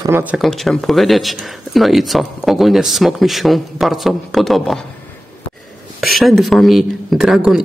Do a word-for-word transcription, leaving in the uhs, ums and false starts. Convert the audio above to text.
Informacja, jaką chciałem powiedzieć. No i co? Ogólnie smok mi się bardzo podoba. Przed Wami Dragon.